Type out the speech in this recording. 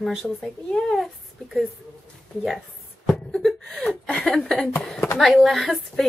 Marshall was like, yes, because yes. And then my last